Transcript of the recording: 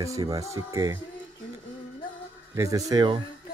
Así que les deseo.